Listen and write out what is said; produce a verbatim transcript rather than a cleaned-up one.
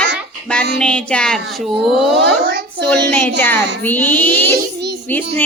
બાર ને ચાર સોળ, સોળ ને ચાર વીસ, વીસ ને.